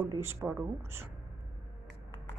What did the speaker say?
Πολύσπορους.